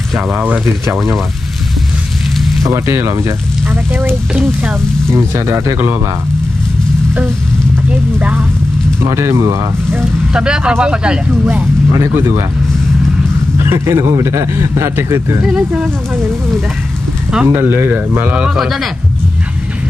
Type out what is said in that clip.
จ่าว่าไว้พี่จ่าว่าเนี่ยว่าเอาบัตเต้หรอไม่ใช่ อาบัตเต้ไว้กินซ้ำ กินซ้ำแต่เต้ก็รอป่ะ เอออาเต้บุดา มาเต้มือวะ แต่เบี้ยเขาว่าเขาจะเลย มาเต้กูดูว่ะ หนูได้น่าเต้กูดู นั่นเลยมาแล้ว เขาจะเนี่ย